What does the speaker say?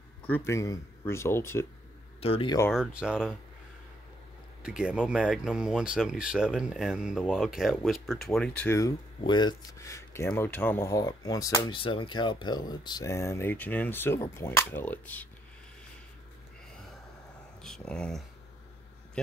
Grouping results at 30 yards out of the Gamo Magnum 177 and the Wildcat Whisper 22 with Gamo Tomahawk 177 cal pellets and H&N Silverpoint pellets. So,